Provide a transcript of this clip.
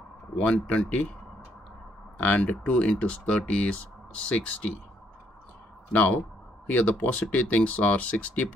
120, and 2 into 30 is 60. Now here the positive things are 60